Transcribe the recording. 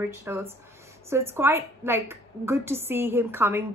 Originals. So it's quite like good to see him coming.